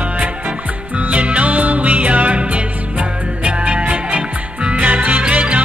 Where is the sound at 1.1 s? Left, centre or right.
Right.